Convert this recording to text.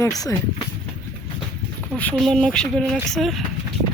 রাখছে, খুব সুন্দর নকশি করে রাখছে।